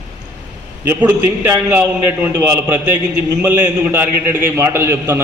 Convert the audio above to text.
ఎప్పుడు థింక్ ట్యాంక్గా ఉండేటువంటి వాళ్ళు, ప్రత్యేకించి మిమ్మల్ని ఎందుకు టార్గెటెడ్గా ఈ మాటలు చెప్తున్నారు?